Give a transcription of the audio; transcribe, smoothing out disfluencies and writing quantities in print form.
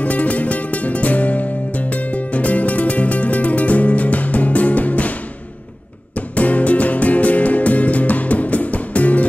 (no speech)